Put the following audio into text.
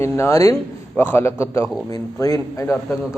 നാരിൻ വ ഖലഖ്തഹു മിൻ തീൻ. അതിന്റെ അർത്ഥം നിങ്ങൾക്ക്.